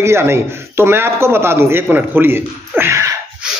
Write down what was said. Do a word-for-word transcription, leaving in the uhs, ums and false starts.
या नहीं। तो मैं आपको बता दूं, एक मिनट खोलिए।